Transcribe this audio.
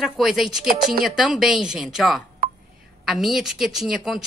Outra coisa, a etiquetinha também, gente, ó. A minha etiquetinha.